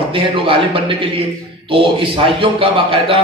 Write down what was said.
पढ़ते हैं लोग आलिम बनने के लिए। तो ईसाइयों का बाकायदा।